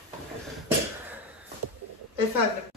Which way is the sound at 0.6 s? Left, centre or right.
Centre.